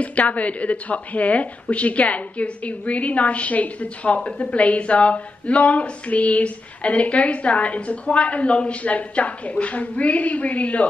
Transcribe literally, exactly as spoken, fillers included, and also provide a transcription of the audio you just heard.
It's gathered at the top here, which again gives a really nice shape to the top of the blazer, long sleeves, and then it goes down into quite a longish length jacket, which I really, really love.